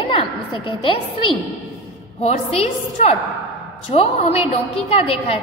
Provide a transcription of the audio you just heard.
ना, उसे कहते हैं swing. Horses trot. जो हमें डोंकी का देखा।